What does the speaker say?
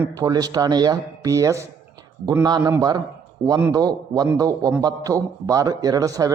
Police ಠಾಣೆಯ PS ಗುನ್ನಾ number 119/2000.